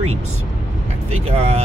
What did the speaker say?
Dreams. I think